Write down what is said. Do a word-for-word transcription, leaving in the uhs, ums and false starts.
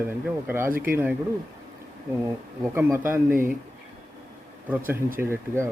అంటే ఒక రాజకీయ నాయకుడు ఒక మతాన్ని ప్రోత్సహించేటట్టుగా.